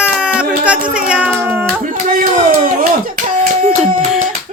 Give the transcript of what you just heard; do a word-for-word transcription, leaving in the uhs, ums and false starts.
불 꺼주세요. 불 꺼요. 축하해.